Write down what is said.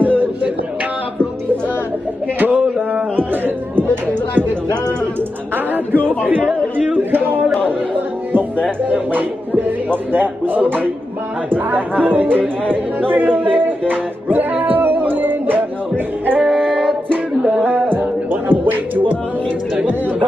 Hold on. I could feel you calling. Bump that, wait, bump that, we celebrate. I could feel it down in the air tonight. But I'm way too up.